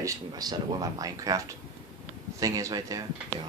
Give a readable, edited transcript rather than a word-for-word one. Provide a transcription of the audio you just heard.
I just need my setup where my Minecraft thing is right there.